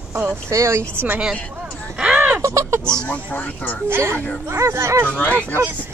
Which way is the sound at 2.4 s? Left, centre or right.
Right.